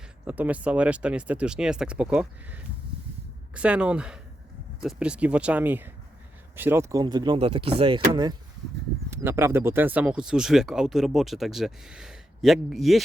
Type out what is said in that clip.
Natomiast cała reszta niestety już nie jest tak spoko. Ksenon ze spryskiwaczami. W środku on wygląda taki zajechany. Naprawdę, bo ten samochód służył jako auto robocze, także jeśli